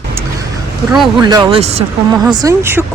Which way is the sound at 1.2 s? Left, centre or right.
Centre.